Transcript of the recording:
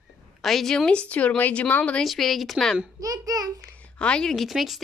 Ayıcığımı istiyorum. Ayıcığımı almadan hiçbir yere gitmem. Gidin. Hayır, gitmek istemiyorum.